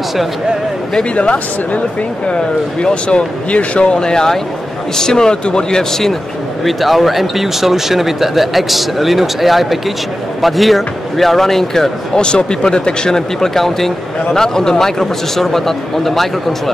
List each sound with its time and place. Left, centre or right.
2.2 s speech: left
6.6 s speech: centre
12.2 s speech: left; by 16.7 s centre